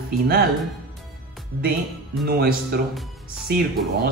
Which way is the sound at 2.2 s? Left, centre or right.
Right.